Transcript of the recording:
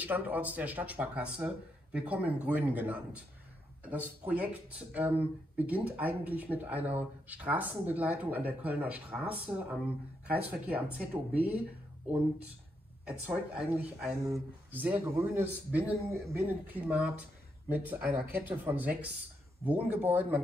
Standorts der Stadtsparkasse Willkommen im Grünen genannt. Das Projekt beginnt eigentlich mit einer Straßenbegleitung an der Kölner Straße, am Kreisverkehr am ZOB und erzeugt eigentlich ein sehr grünes Binnenklima mit einer Kette von 6 Wohngebäuden. Man